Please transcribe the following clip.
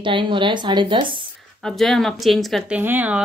Time हो रहा है 10:30। अब जो है हम अब चेंज करते हैं। और।